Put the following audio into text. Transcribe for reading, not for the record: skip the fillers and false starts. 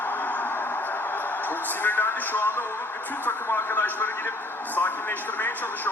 Çok sinirlendi şu anda, onu bütün takım arkadaşları gidip sakinleştirmeye çalışıyor.